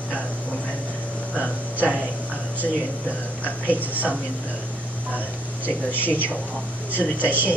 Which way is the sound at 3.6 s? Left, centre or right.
Right.